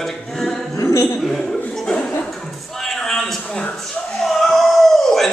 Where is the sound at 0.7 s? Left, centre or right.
Left.